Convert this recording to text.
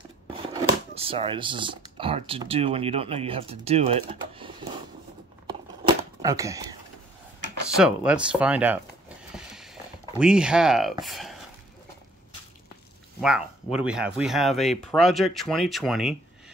Sorry, this is hard to do when you don't know you have to do it. Okay, so let's find out. We have, wow, what do we have? We have a Project 2020.